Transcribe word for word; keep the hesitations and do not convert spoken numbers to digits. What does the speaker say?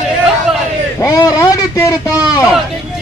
పోరాడి తీరుతాం.